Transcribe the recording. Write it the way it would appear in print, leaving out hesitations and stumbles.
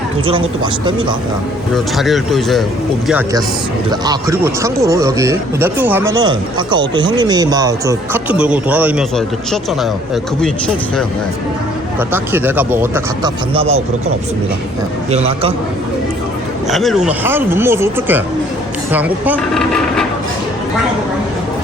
도전한 것도 맛있답니다. 야. 그리고 자리를 또 이제 옮겨야겠어. 아, 그리고 참고로 여기 냅두고 가면은 아까 어떤 형님이 막 저 카트 몰고 돌아다니면서 이렇게 치웠잖아요. 예, 그분이 치워주세요. 예. 그러니까 딱히 내가 뭐 어디다 갖다 반납하고 그럴 건 없습니다. 예. 일어날까? 에밀리 오늘 하나도 못 먹어서 어떡해. 배 안 고파?